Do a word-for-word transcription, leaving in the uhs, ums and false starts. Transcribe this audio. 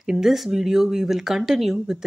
In this video, we will continue with the